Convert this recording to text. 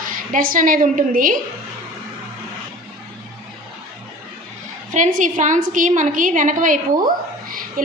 Dust అనేది ఉంటుంది. Friends, ఈ ఫ్రాన్స్కి మనకి వెనక వైపు.